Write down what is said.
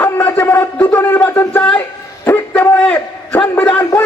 আমরা যেমন দ্রুত নির্বাচন চাই, ঠিক তেমনি সংবিধান।